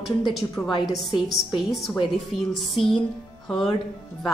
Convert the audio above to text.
That you provide a safe space where they feel seen, heard,